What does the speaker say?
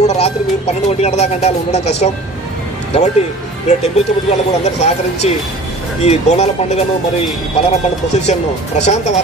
కూడా రాత్రి మీరు 12 1 గంటల దాకా అంటే వాళ్ళు ఉండడం కష్టం. కాబట్టి మీరు టెంపుల్ కమిటీ వాళ్ళు కూడా అందరూ సహకరించి ఈ బోనాల పండుగను మరి ఈ పలారం పండుగ ప్రొసెషన్ను ప్రశాంత.